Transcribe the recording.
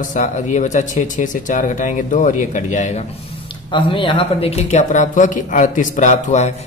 और ये बचा 6, 6 से 4 घटाएंगे 2 और ये कट जाएगा। अब हमें यहाँ पर देखिए क्या प्राप्त हुआ कि 38 प्राप्त हुआ है।